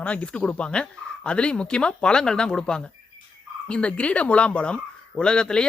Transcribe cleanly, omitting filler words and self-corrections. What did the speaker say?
Gift கொடுப்பாங்க. அதுலேயும் முக்கியமாக பழங்கள் தான் கொடுப்பாங்க. இந்த கிரீட முலாம்பழம் உலகத்திலேயே